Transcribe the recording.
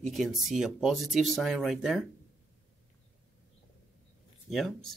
You can see a positive sign right there. Yeah.